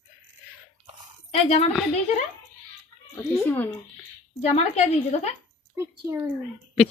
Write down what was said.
এই জামাটা কে দিয়েছে রে? পিসিমণি। জামাটা কে দিয়েছে তোকে?